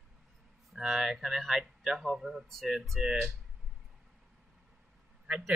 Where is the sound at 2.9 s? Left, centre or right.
Centre.